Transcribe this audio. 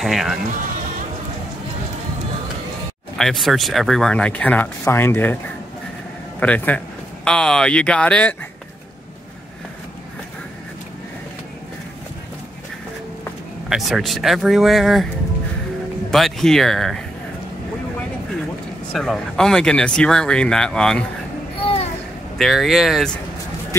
Pan. I have searched everywhere and I cannot find it. But I think, oh, you got it? I searched everywhere but here. We were waiting for you. What took you so long? Oh my goodness, you weren't waiting that long. There he is.